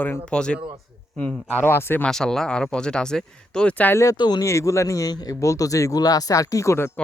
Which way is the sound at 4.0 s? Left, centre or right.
Left.